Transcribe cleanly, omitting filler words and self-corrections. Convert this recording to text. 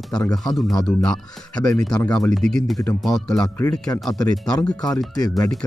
තරඟ හඳුන්වා දුන්නා. හැබැයි මේ තරඟාවලි දිගින් දිගටම පවත්වලා ක්‍රීඩකයන් අතරේ තරඟකාරීත්වය වැඩි.